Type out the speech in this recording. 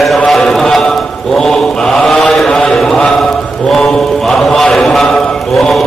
కేశవాయ నమః. ఓం నారాయణాయ నమః. ఓం మాధవాయ నమః. ఓం.